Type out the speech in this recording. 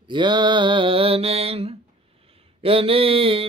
يا نين يا نين.